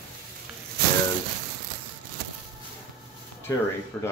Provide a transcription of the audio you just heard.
And Terry for